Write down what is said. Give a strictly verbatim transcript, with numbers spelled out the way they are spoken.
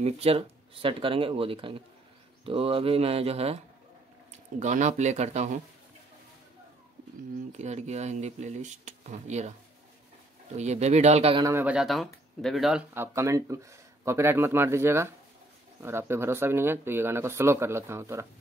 Mixture set करेंगे वो दिखाएंगे। तो अभी मैं जो है गाना प्ले करता हूँ। किधर गया हिंदी प्लेलिस्ट, हाँ ये रहा। तो ये बेबी डॉल का गाना मैं बजाता हूँ। बेबी डॉल आप कमेंट कॉपीराइट मत मार दीजिएगा, और आप पे भरोसा भी नहीं है। तो ये गाना को स्लो कर लेता हूँ थोड़ा।